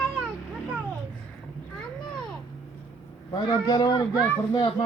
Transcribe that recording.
Anne. Bayram gel oğlum gel, fırında yapma.